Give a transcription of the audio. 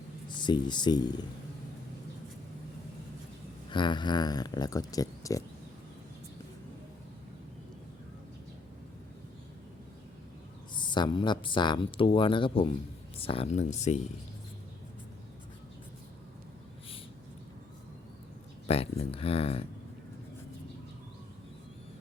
44 55 แล้วก็ 77 สำหรับ 3 ตัวนะครับผม 314 815